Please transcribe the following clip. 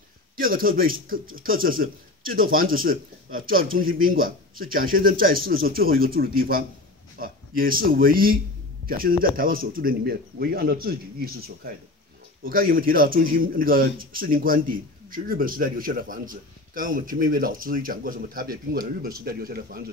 第二个特色是，这栋房子是叫中兴宾馆，是蒋先生在世的时候最后一个住的地方，啊，也是唯一蒋先生在台湾所住的里面唯一按照自己意思所盖的。我刚刚有没有提到中兴那个士林官邸是日本时代留下的房子？刚刚我们前面一位老师也讲过什么台北宾馆的日本时代留下的房子。